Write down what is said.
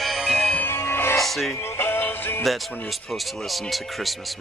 See, that's when you're supposed to listen to Christmas.